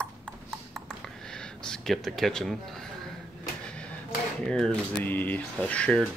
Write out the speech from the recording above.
Skip the kitchen. Here's the shared